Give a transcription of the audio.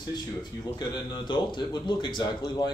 Tissue. If you look at an adult, it would look exactly like